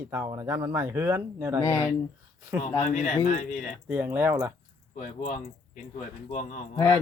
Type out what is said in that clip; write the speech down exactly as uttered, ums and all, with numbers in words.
เตานะย่านมันไหม้เฮือนแนวใด แม่น ออกมาพี่แหละมาพี่แหละ เตียงแล้วล่ะ ถ้วยบวงเห็นถ้วยเป็นบวงออกมา แพ้